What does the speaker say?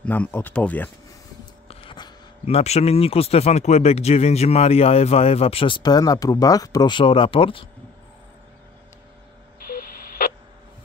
Nam odpowie. Na przemienniku Stefan Quebec 9 Maria Ewa Ewa przez P na próbach. Proszę o raport.